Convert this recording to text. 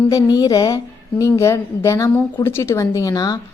இந்த நீரை நீங்கள் தினமும் குடிச்சிட்டு வந்தீங்கன்னா